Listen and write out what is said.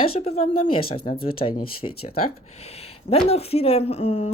Żeby Wam namieszać nadzwyczajniej w świecie, tak? Będą chwilę.